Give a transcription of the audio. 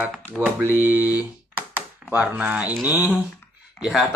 Gua beli warna ini ya.